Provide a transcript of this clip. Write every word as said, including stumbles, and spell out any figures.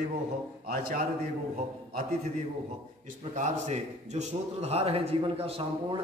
देवो भव, आचार्य देवो भव, अतिथि देवो भव। इस प्रकार से जो सूत्रधार है जीवन का संपूर्ण।